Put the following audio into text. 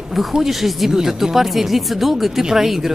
Выходишь из дебюта, то Нет, дело не в этом. партия длится долго, и ты Нет, проигрываешь.